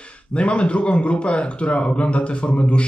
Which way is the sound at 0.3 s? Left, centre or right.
Left.